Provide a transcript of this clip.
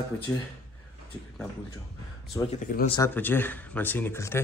बजे, टिकट ना भूल जाऊँ, सुबह के तकरीबन 7 बजे वैसे ही निकलते।